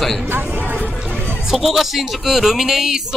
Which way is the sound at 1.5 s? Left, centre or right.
Centre.